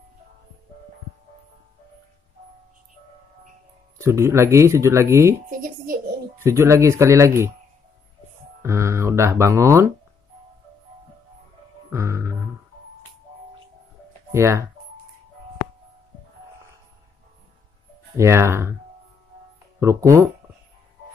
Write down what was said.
Sujud lagi, sujud lagi. Sujud, sujud ini. Sujud lagi sekali lagi. Nah, udah bangun. Nah. Ya. Ya. Ruku.